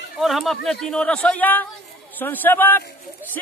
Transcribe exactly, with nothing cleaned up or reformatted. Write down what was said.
और हम अपने तीनों रसोईया, स्वयंसेवक।